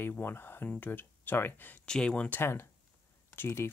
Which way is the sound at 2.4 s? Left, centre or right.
Left.